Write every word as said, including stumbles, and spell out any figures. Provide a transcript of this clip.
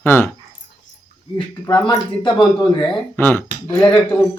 ಹಾಂ. ಇಷ್ಟು ಪ್ರಮಾಣ ತಿಂತ ಬಂತು ಅಂದರೆ ಹಾಂ. ಬಿಳೆ ರಕ್ತ.